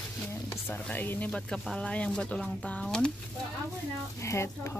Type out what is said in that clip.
Ini besar kayak gini buat kepala yang buat ulang tahun. Head.